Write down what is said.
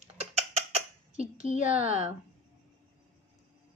चिकिया।